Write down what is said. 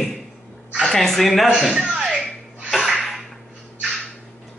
I can't see nothing.